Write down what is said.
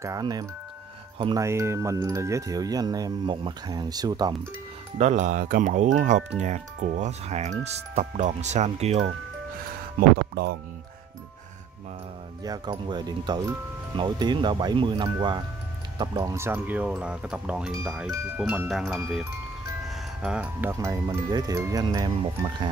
Cả anh em, hôm nay mình giới thiệu với anh em một mặt hàng sưu tầm, đó là cái mẫu hộp nhạc của hãng tập đoàn Sankyo, một tập đoàn mà gia công về điện tử nổi tiếng đã 70 năm qua. Tập đoàn Sankyo là cái tập đoàn hiện tại của mình đang làm việc. Đợt này mình giới thiệu với anh em một mặt hàng.